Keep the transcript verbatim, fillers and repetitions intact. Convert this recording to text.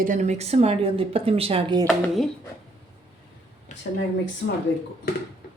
ಇದನ್ನು ಮಿಕ್ಸ್ ಮಾಡಿ ಒಂದು ಇಪ್ಪತ್ತು ನಿಮಿಷ ಹಾಗೆ ಇರಲಿ. ಚೆನ್ನಾಗಿ ಮಿಕ್ಸ್ ಮಾಡಬೇಕು.